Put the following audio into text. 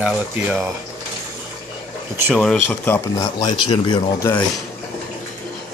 Now that the chiller is hooked up and that lights are going to be on all day.